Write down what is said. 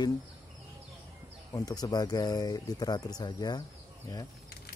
Untuk sebagai literatur saja ya.